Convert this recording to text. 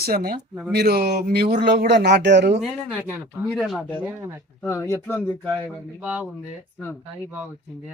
మీరు మీ ఊర్లో కూడా నాటారు? నేనే నాటినాను. మీరే నాటారు? నేనే నాటినాను. ఎట్లుంది కాయ గాని? బాగుంది, కాయ బాగా వచ్చింది.